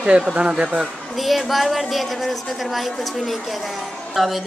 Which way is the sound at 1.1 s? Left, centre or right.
Centre.